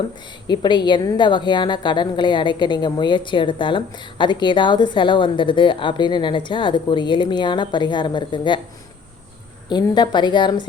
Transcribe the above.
இப்படி எந்த வகையான கடன்களை அடைக்க நீங்கள் முயற்சி எடுத்தாலும் அதுக்கு ஏதாவது செலவு வந்துடுது அப்படின்னு நினச்சா அதுக்கு ஒரு எளிமையான பரிகாரம் இருக்குங்க. இந்த பரிகாரம்.